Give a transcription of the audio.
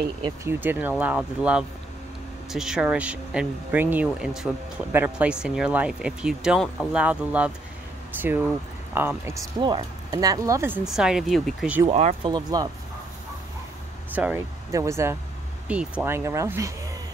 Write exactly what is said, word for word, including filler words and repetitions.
If you didn't allow the love to cherish and bring you into a pl- better place in your life, if you don't allow the love to um, explore. And that love is inside of you because you are full of love. Sorry, there was a bee flying around me.